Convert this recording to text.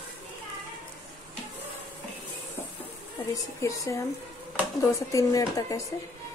अब इसे फिर से हम 2 से 3 मिनट तक ऐसे।